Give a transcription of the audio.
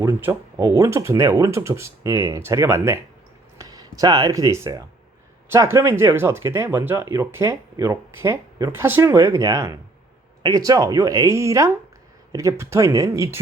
오른쪽? 오른쪽 좋네요. 오른쪽 예, 자리가 맞네. 자, 이렇게 돼 있어요. 자, 그러면 이제 여기서 어떻게 돼? 먼저 이렇게, 이렇게, 이렇게 하시는 거예요, 그냥. 알겠죠? 요 A랑 이렇게 붙어 있는 이